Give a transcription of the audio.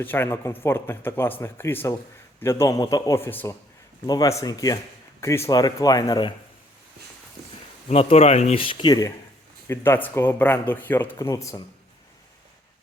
Надзвичайно комфортних та класних крісел для дому та офісу. Новесенькі крісла-реклайнери в натуральній шкірі від датського бренду Hjort Knudsen.